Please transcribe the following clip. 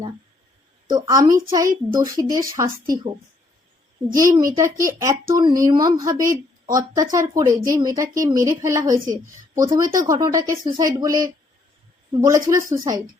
তো আমি চাই দোষীদের শাস্তি হোক। যেই মেয়েটাকে এত নির্মমভাবে অত্যাচার করে যেই মেয়েটাকে মেরে ফেলা হয়েছে, প্রথমে তো ঘটনাটাকে সুসাইড বলে বলেছিল, সুসাইড।